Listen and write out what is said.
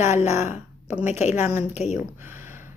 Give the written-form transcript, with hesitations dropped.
Pag may kailangan kayo.